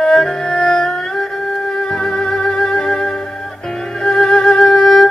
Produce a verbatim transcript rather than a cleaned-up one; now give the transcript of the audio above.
(no speech)